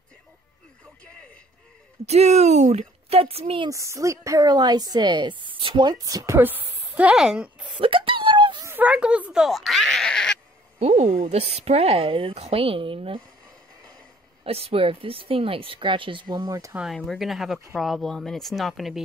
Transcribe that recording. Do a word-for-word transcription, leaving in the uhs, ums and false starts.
Dude, that's me in sleep paralysis. twenty percent? Look at the little freckles though. Ah! Ooh, the spread. Clean. I swear, if this thing like scratches one more time, we're gonna have a problem and it's not gonna be